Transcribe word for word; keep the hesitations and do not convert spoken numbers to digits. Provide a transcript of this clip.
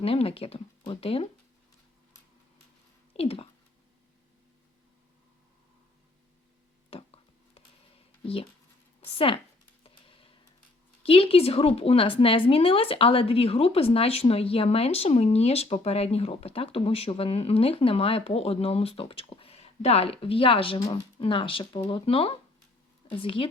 Одним накидом. Один і два. Так, є. Все. Кількість груп у нас не змінилась, але дві групи значно є меншими, ніж попередні групи, так? Тому що в них немає по одному стовпчику. Далі в'яжемо наше полотно згідно.